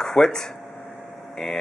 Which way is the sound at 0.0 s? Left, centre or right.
Centre.